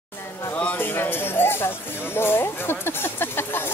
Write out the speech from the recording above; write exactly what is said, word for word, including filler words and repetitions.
En la piscina en esta. ¿Lo es?